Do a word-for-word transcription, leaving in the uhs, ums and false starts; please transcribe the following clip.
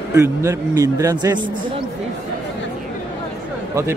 Under mindre enn sist. Mindre enn sist. Hva tipper